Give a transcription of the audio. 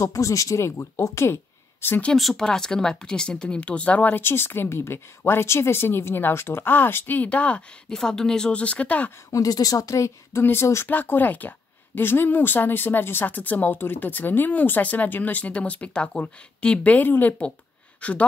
S-au pus niște reguli. Ok, suntem supărați că nu mai putem să ne întâlnim toți, dar oare ce scrie în Biblie? Oare ce verset ne vine în ajutor? A, știi, da, de fapt Dumnezeu a zis că da, unde-s doi sau trei, Dumnezeu își pleacă urechea. Deci nu-i musai noi să mergem să atâțăm autoritățile, nu-i musai să mergem noi să ne dăm în spectacol. Tiberiu Pop. Și